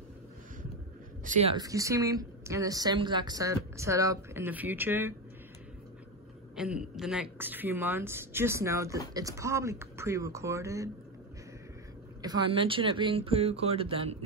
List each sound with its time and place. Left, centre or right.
1.2 s speech: right; by 5.1 s centre
6.5 s speech: centre
12.2 s speech: centre